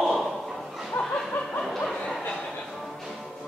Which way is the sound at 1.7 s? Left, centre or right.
Centre.